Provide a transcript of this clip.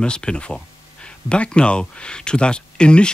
Pinafore. Back now to that initial.